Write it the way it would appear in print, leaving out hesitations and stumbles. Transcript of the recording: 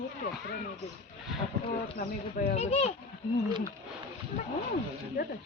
Of course, ನಮಗೂ ಭಯ ಆಗುತ್ತೆ.